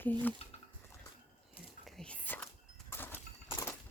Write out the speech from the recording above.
Okay. Ayan, guys.